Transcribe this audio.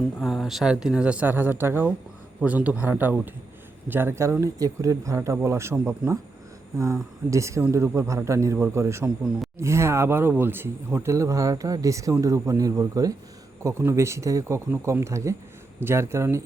3500, 4000 টাকাও পর্যন্ত ভাড়াটা উঠে, যার কারণে একুরেট ভাড়াটা বলা সম্ভব না। ডিসকাউন্টের উপর ভাড়াটা নির্ভর করে সম্পূর্ণ। হ্যাঁ, আবারও বলছি, হোটেলের ভাড়াটা ডিসকাউন্টের উপর নির্ভর করে, কখনো বেশি থাকে কখনো কম থাকে, যার কারণে।